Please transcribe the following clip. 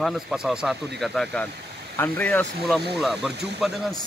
Yohanes pasal 1 dikatakan, Andreas mula-mula berjumpa dengan